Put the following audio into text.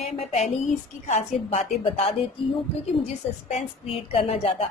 मैं पहले ही इसकी खासियत बातें बता देती हूँ क्योंकि मुझे सस्पेंस क्रिएट करना ज़्यादा।